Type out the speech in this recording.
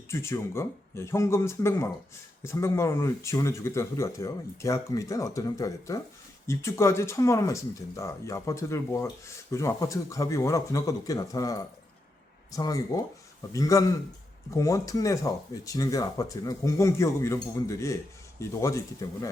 입주지원금, 현금 300만 원, 300만 원을 지원해 주겠다는 소리 같아요. 이 계약금이든 어떤 형태가 됐든 입주까지 1,000만 원만 있으면 된다. 이 아파트들 뭐 요즘 아파트 값이 워낙 분양가 높게 나타나 상황이고 민간 공원 특례 사업 진행된 아파트는 공공기여금 이런 부분들이 녹아져 있기 때문에.